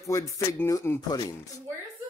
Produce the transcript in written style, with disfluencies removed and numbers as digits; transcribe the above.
Liquid Fig Newton puddings. Where's the